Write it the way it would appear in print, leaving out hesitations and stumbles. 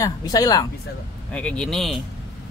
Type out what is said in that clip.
Bisa hilang? Bisa, Pak. Kayak gini.